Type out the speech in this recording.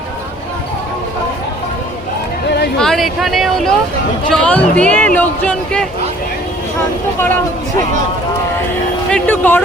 আর এখানে হলো জল দিয়ে লোকজনকে শান্ত করা হচ্ছে। একটু গরম।